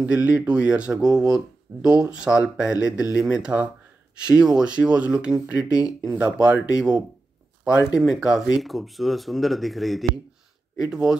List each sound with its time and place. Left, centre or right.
0.0 s speech: centre